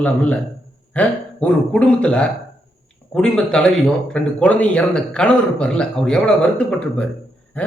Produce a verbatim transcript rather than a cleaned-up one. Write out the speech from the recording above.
சொல்லாமல்ல? ஒரு குடும்பத்தில் குடும்ப தலைவியும் ரெண்டு குழந்தையும் இறந்த கணவர் இருப்பார்ல, அவர் எவ்வளோ வருத்தப்பட்டிருப்பார்.